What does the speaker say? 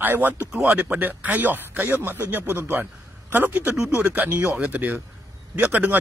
I want to keluar daripada chaos. Chaos maksudnya apa, tuan-tuan? Kalau kita duduk dekat New York, kata dia, dia akan dengar.